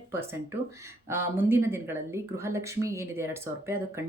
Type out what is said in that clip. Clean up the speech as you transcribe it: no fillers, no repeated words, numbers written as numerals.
Percent ಮುಂದಿನ ದಿನಗಳಲ್ಲಿ ಗೃಹಲಕ್ಷ್ಮಿ ಏನಿದೆ 2000 ರೂಪಾಯಿ, ಅದು.